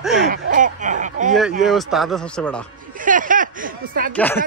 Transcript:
ये उस्ताद है सबसे बड़ा। क्या?